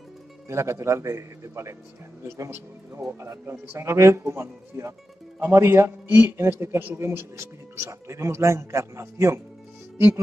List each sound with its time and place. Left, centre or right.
0.5 s a man's voice: right